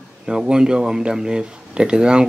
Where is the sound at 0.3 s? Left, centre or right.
Centre.